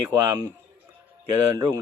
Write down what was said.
มีความ เจริญรุ่ง